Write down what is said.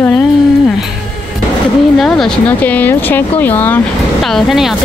Thì bây giờ là chỉ nó chơi lúc chơi cô nhỏ tờ thế này.